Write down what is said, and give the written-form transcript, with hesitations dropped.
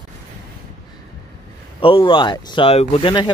Alright, so we're going to have